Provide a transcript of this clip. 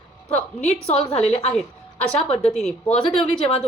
नीट solve झालेले आहेत. अशा पद्धतीने पॉझिटिव्हली जेव्हा.